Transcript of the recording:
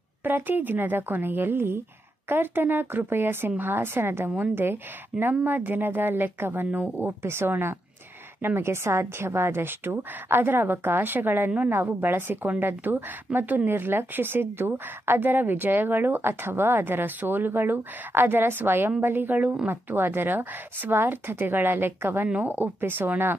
ಪ್ರತಿದಿನದ ಕೊನೆಯಲ್ಲಿ ಕರ್ತನ ಕೃಪೆಯ ಸಿಂಹಾಸನದ ಮುಂದೆ ನಮ್ಮ ದಿನದ ಲೆಕ್ಕವನ್ನು ಒಪ್ಪಿಸೋಣ. ನಮಗೆ ಸಾಧ್ಯವಾದಷ್ಟು ಅದರ ಅವಕಾಶಗಳನ್ನು ನಾವು ಬಳಸಿಕೊಂಡದ್ದು ಮತ್ತು ನಿರ್ಲಕ್ಷಿಸಿದ್ದು, ಅದರ ವಿಜಯಗಳು ಅಥವಾ ಅದರ ಸೋಲುಗಳು, ಅದರ ಸ್ವಯಂಬಲಿಗಳು ಮತ್ತು ಅದರ ಸ್ವಾರ್ಥತೆಗಳ ಲೆಕ್ಕವನ್ನು ಒಪ್ಪಿಸೋಣ.